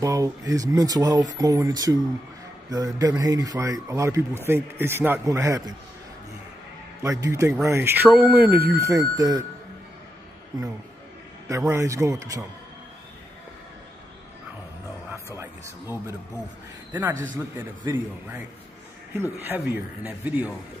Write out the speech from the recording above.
About his mental health going into the Devin Haney fight. A lot of people think it's not going to happen. Like, do you think Ryan's trolling, or do you think that, you know, that Ryan's going through something? I don't know. I feel like it's a little bit of both. Then I just looked at a video, right? He looked heavier in that video.